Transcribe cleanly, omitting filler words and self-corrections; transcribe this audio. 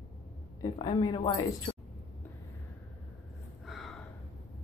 If I made a wise choice.